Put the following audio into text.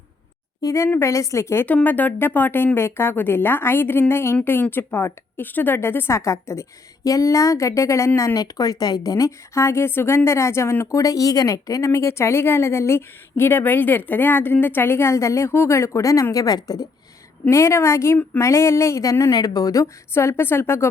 ಇದನ್ನು ಬೆಳೆಸಲಿಕ್ಕೆ ತುಂಬ ದೊಡ್ಡ ಪಾಟ್ ಏನು ಬೇಕಾಗೋದಿಲ್ಲ. 5ರಿಂದ 8 ಇಂಚು ಪಾಟ್ ಇಷ್ಟು ದೊಡ್ಡದು ಸಾಕಾಗ್ತದೆ. ಎಲ್ಲ ಗಡ್ಡೆಗಳನ್ನು ನಾನು ನೆಟ್ಕೊಳ್ತಾ ಇದ್ದೇನೆ. ಹಾಗೆ ಸುಗಂಧರಾಜವನ್ನು ಕೂಡ ಈಗ ನೆಟ್ಟರೆ ನಮಗೆ ಚಳಿಗಾಲದಲ್ಲಿ ಗಿಡ ಬೆಳೆದಿರ್ತದೆ. ಆದ್ದರಿಂದ ಚಳಿಗಾಲದಲ್ಲೇ ಹೂಗಳು ಕೂಡ ನಮಗೆ ಬರ್ತದೆ. ನೇರವಾಗಿ ಮಳೆಯಲ್ಲೇ ಇದನ್ನು ನೆಡ್ಬೋದು. ಸ್ವಲ್ಪ ಸ್ವಲ್ಪ.